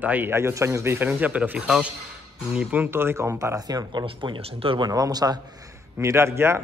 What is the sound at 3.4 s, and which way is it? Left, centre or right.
Speech, right.